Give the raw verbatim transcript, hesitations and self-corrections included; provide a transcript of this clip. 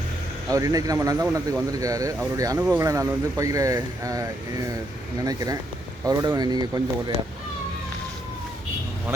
அவர் இன்றைக்கி நம்ம நந்தவனத்துக்கு வந்திருக்காரு. அவருடைய அனுபவங்களை நான் வந்து பகிர அஹ், அஹ், நினைக்கிறேன். அவரோட நீங்கள் கொஞ்சம் உரையா.